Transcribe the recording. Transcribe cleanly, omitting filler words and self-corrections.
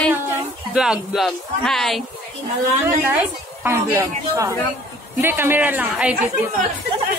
Vlog, vlog. Hi. Pang vlog. Hindi, camera lang. Ay, video.